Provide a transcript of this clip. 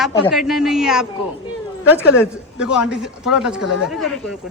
आप पकड़ना नहीं है आपको। टच कर ले, देखो आंटी से थोड़ा टच कर ले। रुको रुको रुको।